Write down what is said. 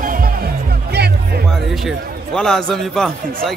Fò pale, chè. Vwala, zanmi pa m. Sa.